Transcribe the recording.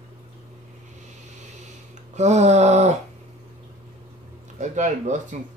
I died less than.